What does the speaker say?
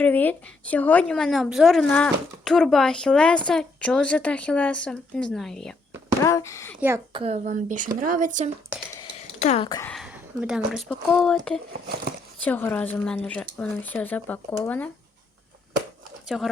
Привіт! Сьогодні у мене обзор на Турбо Ахіллеса, Чозета Ахіллеса. Не знаю, як правильно, як вам більше нравится. Так, будемо розпаковувати. Цього разу в мене вже воно все запаковане. Цього